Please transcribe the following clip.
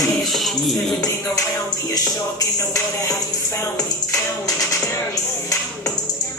She. Everything around me, a shark in the water, how you found me? Found me.